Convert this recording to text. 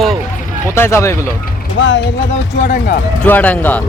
কোথায় যাবে এগুলো? ভাই এগুলা যাবে চুয়াডাঙ্গা। চুয়াডাঙ্গা।